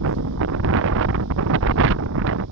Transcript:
(no speech)